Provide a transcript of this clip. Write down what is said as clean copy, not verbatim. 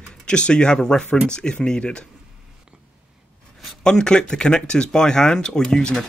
just so you have a reference if needed. Unclip the connectors by hand or using a